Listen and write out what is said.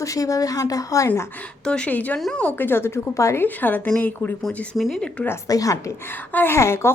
তো সেইভাবে হাঁটা হয় না। তো সেই জন্য ওকে যতটুকু পারি সারাদিনে এই 20-25 মিনিট একটু রাস্তায় হাঁটে। আর হ্যাঁ।